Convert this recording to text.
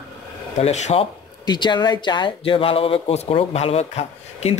তাহলে সব টিচাররাই চায় যে ভালোভাবে কোর্স করুক, ভালোভাবে কিন্তু।